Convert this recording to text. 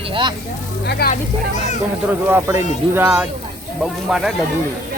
તો મિત્રો, જો આપણે લીધું છે આ બબુ માટે ડબુડું.